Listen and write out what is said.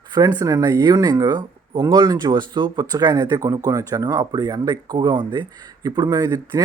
Friends, నిన్న evening Ongole నుంచి వస్తూ పుచ్చకాయనైతే కొనుక్కొని వచ్చాను. అప్పుడు ఎండ ఎక్కువగా ఉంది. ఇప్పుడు మేము ఇది తినే.